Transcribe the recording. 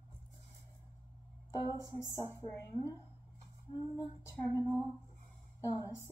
Both are suffering from terminal illnesses.